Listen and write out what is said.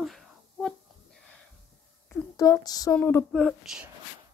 What? That son of a bitch.